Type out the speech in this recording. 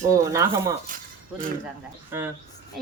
ஓ, நாகம்மா. சொல்லியிருக்காங்க. ஆ.